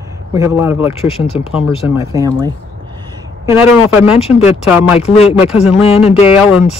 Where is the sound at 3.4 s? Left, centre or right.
Centre.